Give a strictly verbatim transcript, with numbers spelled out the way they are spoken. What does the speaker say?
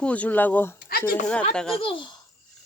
구워주려고 저래 해놨다가. 뜨거.